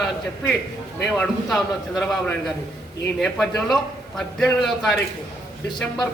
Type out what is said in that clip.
అని చెప్పి మేము అడుగుతా ఉన్నాం చంద్రబాబు నాయుడు గారిని. ఈ నేపథ్యంలో 18వ తారీఖు డిసెంబర్.